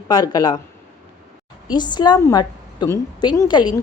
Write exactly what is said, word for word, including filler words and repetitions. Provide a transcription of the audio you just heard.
பார்ப்பார்களா? இஸ்லாம் மட்டும் பெண்களின்.